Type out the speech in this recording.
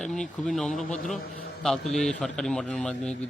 এমনি খুবই নম্রভদ্র। তালতলী সরকারি মডেল মাধ্যমিক।